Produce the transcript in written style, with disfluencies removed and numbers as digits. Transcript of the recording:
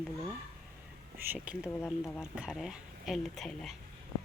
Bulu. Bu şekilde olanı da var kare. 50 TL.